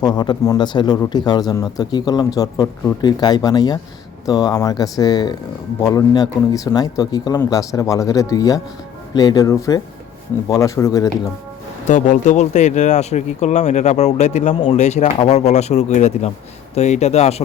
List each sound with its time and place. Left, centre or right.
0.0 s speech: centre
11.9 s speech: left